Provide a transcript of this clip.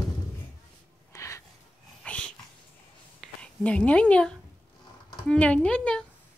No, no, no. No, no, no.